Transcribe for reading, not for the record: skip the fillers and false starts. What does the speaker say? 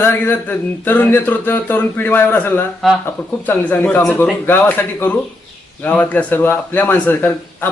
सारखी जर तरुण नेतृत्व, तरुण पिढी माझ्यावर असेल ना, आपण खूप चांगली चांगली कामं करू, गावासाठी करू, गावातल्या सर्व आपल्या माणसासाठी, कारण.